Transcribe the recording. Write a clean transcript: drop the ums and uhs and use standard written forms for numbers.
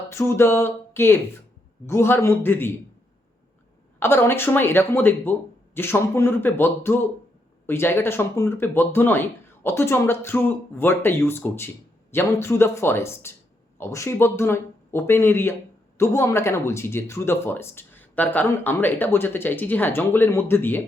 Through the cave, গুহার মধ্যে দিয়ে। আবার অনেক সময় এরকমও দেখব যে সম্পূর্ণরূপে বদ্ধ, ওই জায়গাটা সম্পূর্ণরূপে বদ্ধ নয়, অথচ আমরা থ্রু ওয়ার্ডটা ইউজ করছি। যেমন through the forest, অবশ্যই বদ্ধ নয়, ওপেন এরিয়া, তবুও আমরা কেন বলছি যে through the forest? তার কারণ আমরা এটা বোঝাতে চাইছি যে হ্যাঁ, জঙ্গলের মধ্যে দিয়ে।